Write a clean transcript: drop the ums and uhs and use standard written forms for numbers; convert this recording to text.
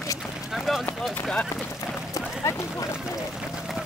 I'm going slow, Scott. I just want to finish.